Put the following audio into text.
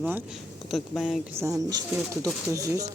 Var. Bu da bayağı güzelmiş. Fiyatı 900.